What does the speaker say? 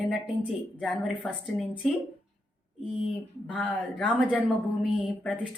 నిన్నటి నుంచి జనవరి 1 నుంచి ఈ రామ జన్మభూమి ప్రతిష్ఠ.